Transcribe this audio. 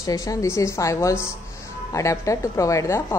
This is 5 volts adapter to provide the power.